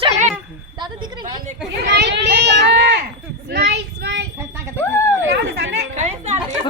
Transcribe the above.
दादा दिख रहे हैं। Smile please. Smile, smile.